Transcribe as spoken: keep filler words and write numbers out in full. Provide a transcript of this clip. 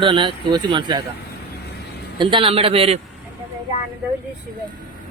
തന്നെ ചോദിച്ച് മനസ്സിലാക്കാം. എന്താണ് അമ്മയുടെ പേര്? എന്റെ പേര് ആനന്ദവല്ലി ശിവൻ.